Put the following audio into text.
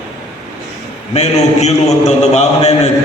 ಮೇಲು ಕೀಳು ಅಂತ ಒಂದು ಭಾವನೆಯನ್ನು.